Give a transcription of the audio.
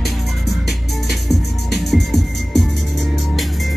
(no speech)